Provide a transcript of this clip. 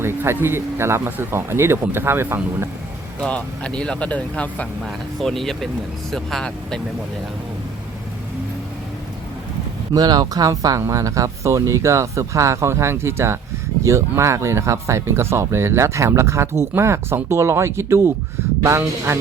เลยใครที่จะรับมาซื้อของ อันนี้เดี๋ยวผมจะข้ามไปฝั่งนู้นนะ ก็อันนี้เราก็เดินข้ามฝั่งมาโซนนี้จะเป็นเหมือนเสื้อผ้าเต็มไปหมดเลยนะครับผม เมื่อเราข้ามฝั่งมานะครับ โซนนี้ก็เสื้อผ้าค่อนข้างที่จะเยอะมากเลยนะครับ ใส่เป็นกระสอบเลย และแถมราคาถูกมาก 2 ตัว100คิดดู บางอัน